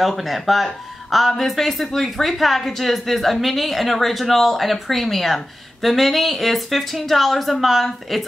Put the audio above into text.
Open it. But there's basically three packages. There's a mini, an original, and a premium. The mini is $15 a month. It's